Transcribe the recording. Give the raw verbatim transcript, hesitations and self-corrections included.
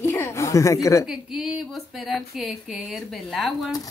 Sí, porque aquí voy a esperar que, que hierve el agua.